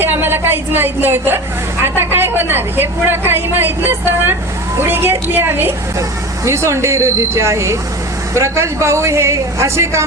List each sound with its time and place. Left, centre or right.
0.0 s a woman's voice: right
6.0 s speech: right